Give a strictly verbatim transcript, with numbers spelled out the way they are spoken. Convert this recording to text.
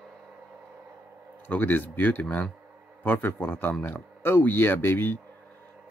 Look at this beauty, man. Perfect for a thumbnail. Oh yeah, baby.